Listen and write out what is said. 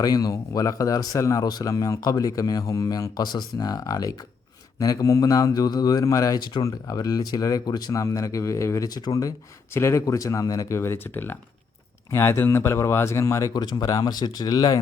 പറയുന്നു, വലഖദ് അർസൽനാ റുസുലൻ മിൻ ഖബ്ലിക മിൻഹും മിൻ ഖസസ്നാ അലൈക. നിനക്ക് മുമ്പ് നാം ദൂതന്മാരെ അയച്ചിട്ടുണ്ട്. അവരിൽ ചിലരെക്കുറിച്ച് നാം നിനക്ക് വിവരിച്ചിട്ടുണ്ട്, ചിലരെക്കുറിച്ച് നാം നിനക്ക് വിവരിച്ചിട്ടില്ല. ഈ ആയത്തിൽ നിന്ന് പല പ്രവാചകന്മാരെക്കുറിച്ചും പരാമർശിച്ചിട്ടില്ല.